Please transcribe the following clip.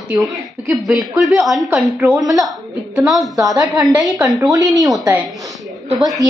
हूँ, क्योंकि बिल्कुल भी अनकंट्रोल, मतलब इतना ज़्यादा ठंड है कि कंट्रोल ही नहीं होता है। तो बस।